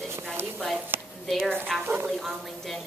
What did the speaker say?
Anybody, but they are actively on LinkedIn.